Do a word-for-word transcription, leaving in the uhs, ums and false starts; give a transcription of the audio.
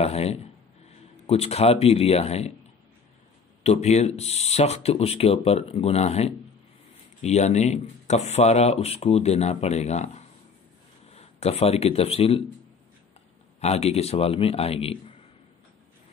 है, कुछ खा पी लिया है, तो फिर सख्त उसके ऊपर गुनाह है, यानी कफ़ारा उसको देना पड़ेगा। कफ़ारे की तफसील आगे के सवाल में आएगी।